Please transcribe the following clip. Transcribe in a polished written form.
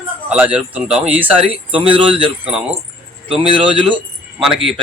అలా జరుపుతుంటాము. ఈసారి 9 రోజులు జరుపుతున్నాము. 9 రోజులు మనకి.